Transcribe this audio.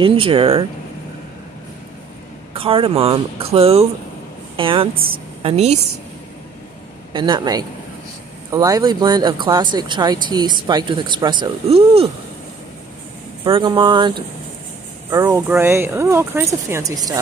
Ginger, cardamom, clove, anise, and nutmeg. A lively blend of classic chai tea spiked with espresso. Ooh! Bergamot, Earl Grey. Ooh, all kinds of fancy stuff.